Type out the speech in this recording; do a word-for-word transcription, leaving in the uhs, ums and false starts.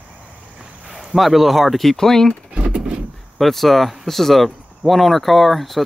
Might be a little hard to keep clean, but it's uh this is a one owner car, so